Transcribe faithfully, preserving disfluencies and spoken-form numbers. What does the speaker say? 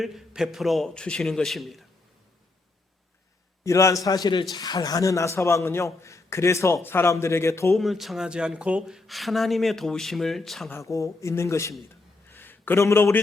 베풀어 주시는 것입니다. 이러한 사실을 잘 아는 아사왕은요, 그래서 사람들에게 도움을 청하지 않고 하나님의 도우심을 청하고 있는 것입니다. 그러므로 우리